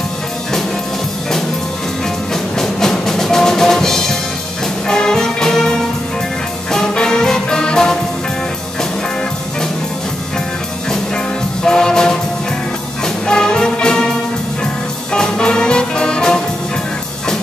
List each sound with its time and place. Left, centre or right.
2.6 s drum: centre
4.8 s music: centre
11.6 s music: centre
15.1 s music: centre